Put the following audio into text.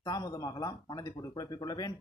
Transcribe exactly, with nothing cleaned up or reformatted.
தாமதமாகலாம். மனதை போட்டு குழப்பிக் கொள்ள வேண்டாம்.